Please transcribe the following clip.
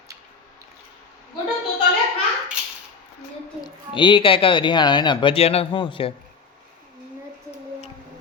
ગુડુ, તું તો લે ખા. નથી. એ કાંઈક હવે રિહાણા એના ભજીયાના શું છે? નથી લેવાનું.